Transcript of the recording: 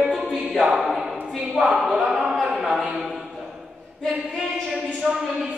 Tutti gli anni, fin quando la mamma rimane in vita. Perché c'è bisogno di